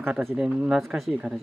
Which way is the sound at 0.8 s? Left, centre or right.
Centre.